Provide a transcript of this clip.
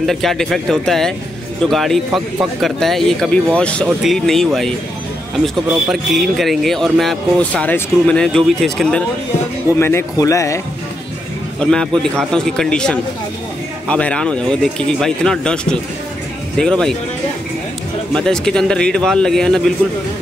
अंदर क्या डिफेक्ट होता है जो गाड़ी फक फक करता है। ये कभी वॉश और क्लीन नहीं हुआ है। ये हम इसको प्रॉपर क्लीन करेंगे और मैं आपको सारा स्क्रू मैंने जो भी थे इसके अंदर वो मैंने खोला है और मैं आपको दिखाता हूँ उसकी कंडीशन। आप हैरान हो जाओगे देख के कि भाई इतना डस्ट देख रहे हो भाई, मतलब इसके अंदर रीड वाल लगे हैं ना, बिल्कुल।